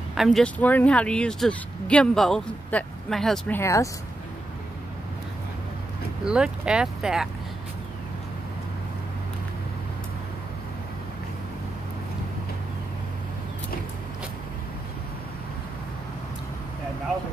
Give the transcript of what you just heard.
I'm just learning how to use this gimbal that my husband has. Look at that.